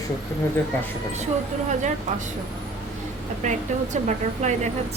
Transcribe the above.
70,500 টাকা। 70,500। তারপরে একটা হচ্ছে বাটারফ্লাই দেখাচ্ছি।